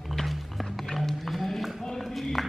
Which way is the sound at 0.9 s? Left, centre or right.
Centre.